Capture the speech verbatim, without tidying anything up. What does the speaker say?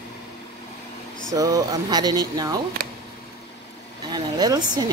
So I'm adding it now. And a little cinnamon.